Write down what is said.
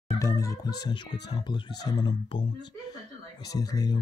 Dom is the quintessential Quetzalcoatlus. We see him on a boat. We see this later.